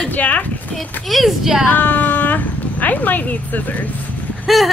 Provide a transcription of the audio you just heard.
Jack? It is Jack. I might need scissors.